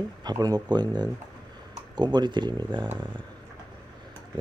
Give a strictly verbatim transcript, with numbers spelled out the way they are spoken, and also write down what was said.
밥을 먹고 있는 꼬물이들입니다.